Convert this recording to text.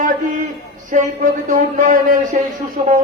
Party সেই প্রকৃত উন্নয়নের সেই সুষম।